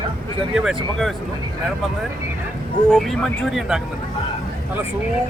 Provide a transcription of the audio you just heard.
ചെറിയ വിഷമൊക്കെ വിശന്നു. നേരം വന്ന് ഗോബി മഞ്ചൂരി ഉണ്ടാക്കുന്നുണ്ട്. നല്ല.